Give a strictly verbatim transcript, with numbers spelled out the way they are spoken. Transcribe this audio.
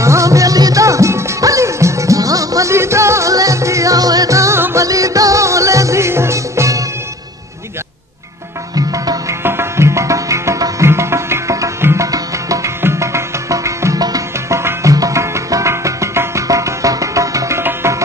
नाम अली दा, अली नाम अली दा लेंदिया, ओए नाम अली दा लेंदिया।